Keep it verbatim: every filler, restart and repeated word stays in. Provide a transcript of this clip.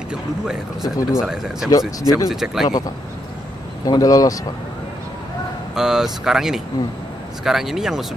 tiga puluh dua ya kalau saya tidak salah ya. Saya, saya mesti, saya mesti cek lagi. Berapa, Pak? Yang udah lolos, Pak? Uh, sekarang ini, hmm. Sekarang ini yang sudah